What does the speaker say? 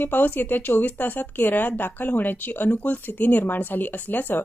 पाऊस येत्या 24 तासात केरळात दाखल होण्याची अनुकूल स्थिती निर्माण झाली असल्याचं.